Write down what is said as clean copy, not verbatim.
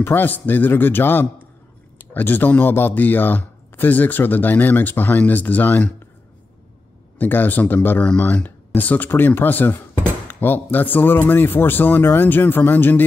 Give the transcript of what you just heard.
Impressed. They did a good job. I just don't know about the physics or the dynamics behind this design. I think I have something better in mind. This looks pretty impressive. Well, that's the little mini four-cylinder engine from EngineDIY.